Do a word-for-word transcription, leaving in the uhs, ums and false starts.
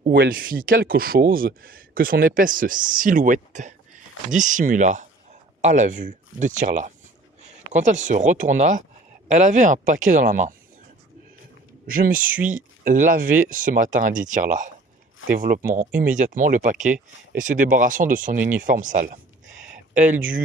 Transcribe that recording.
Où elle fit quelque chose que son épaisse silhouette dissimula à la vue de Tirla. Quand elle se retourna, elle avait un paquet dans la main. Je me suis lavé ce matin, dit Tirla, développant immédiatement le paquet et se débarrassant de son uniforme sale. Elle dut